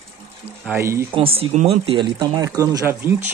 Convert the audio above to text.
Aí consigo manter. Ali tá marcando já 20.